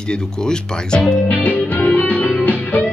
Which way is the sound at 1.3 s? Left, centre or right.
Left.